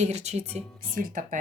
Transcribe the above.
Гірчиці, сіль та перець.